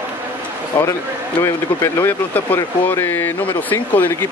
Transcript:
Ahora, disculpe, le voy a preguntar por el jugador número 5 del equipo.